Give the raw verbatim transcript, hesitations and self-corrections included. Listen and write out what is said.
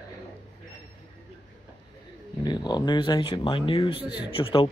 New little news agent, my news. This is just open.